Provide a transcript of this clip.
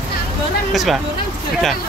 Terus, Mbak? Sudah.